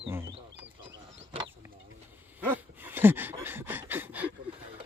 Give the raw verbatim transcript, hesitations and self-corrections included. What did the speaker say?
อืม ก็ต้องตอบว่าสมองนะครับ คนไทย